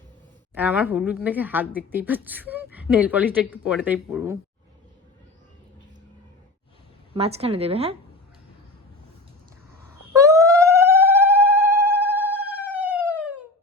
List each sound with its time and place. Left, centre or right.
0.5 s a woman's voice: centre
7.1 s a woman's voice: right
10.2 s dog: centre
12.7 s police car: centre